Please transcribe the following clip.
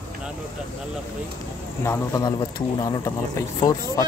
440. 440, 440, 440.